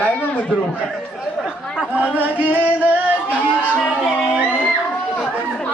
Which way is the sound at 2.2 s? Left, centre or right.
Right.